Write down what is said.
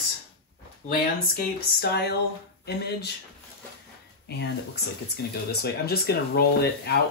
Landscape style image. And it looks like it's gonna go this way. I'm just gonna roll it out.